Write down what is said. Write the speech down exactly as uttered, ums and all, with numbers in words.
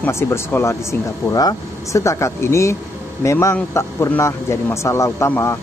Masih bersekolah di Singapura, setakat ini memang tak pernah jadi masalah utama.